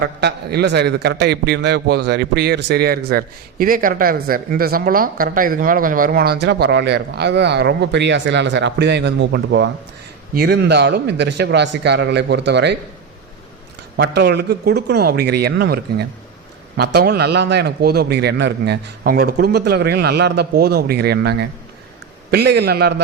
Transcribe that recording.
கரெக்டாக இல்லை சார், இது கரெக்டாக இப்படி இருந்தாலே போதும் சார், இப்படியே சரியாக இருக்குது சார், இதே கரெக்டாக இருக்குது சார், இந்த சம்பளம் கரெக்டாக, இதுக்கு மேலே கொஞ்சம் வருமானம் வந்துச்சுன்னா பரவாயில்லையா இருக்கும். அதுதான் ரொம்ப பெரிய ஆசையெல்லாம் இல்லை சார், அப்படி தான் இங்கே வந்து மூவ் பண்ணிட்டு போவாங்க. இருந்தாலும் இந்த ரிஷப ராசிக்காரர்களை பொறுத்தவரை மற்றவர்களுக்கு கொடுக்கணும் அப்படிங்கிற எண்ணம் இருக்குங்க. மற்றவங்களும் நல்லா இருந்தால் எனக்கு போதும் அப்படிங்கிற எண்ணம் இருக்குங்க. அவங்களோட குடும்பத்தில் இருக்கிறவங்க நல்லா இருந்தால் போதும் அப்படிங்கிற எண்ணங்க. பிள்ளைகள் நல்லா இருந்தால்.